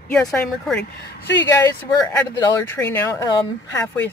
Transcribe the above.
Yes, I am recording. So you guys, we're out of the Dollar Tree now, halfway.